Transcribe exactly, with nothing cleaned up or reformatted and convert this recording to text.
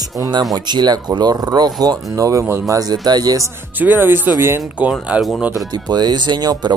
Una mochila color rojo, no vemos más detalles. Se hubiera visto bien con algún otro tipo de diseño, pero